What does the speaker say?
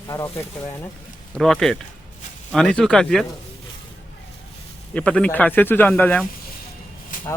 આ રોકેટ કહેવાય આને. રોકેટ. આની શું ખાસિયત? એ પતંગની ખાસિયત શું છે અંદાજે આમ? આ.